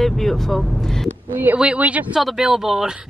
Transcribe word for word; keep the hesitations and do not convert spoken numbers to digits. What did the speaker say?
Beautiful. We, we, we just saw the billboard.